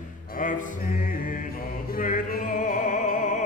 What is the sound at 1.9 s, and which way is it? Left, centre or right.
Music, left.